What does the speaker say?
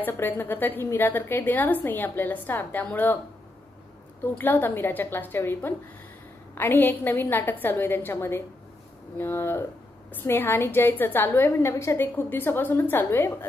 प्रयत्न करतात. ही मीरा तर काही देणारच नाही आपल्याला स्टार, त्यामुळं तो उठला होता मीराच्या क्लासच्या वेळी पण. आणि हे एक नवीन नाटक चालू आहे त्यांच्यामध्ये, स्नेहा आणि जयचं चालू आहे म्हणण्यापेक्षा ते खूप दिवसापासूनच चालू आहे.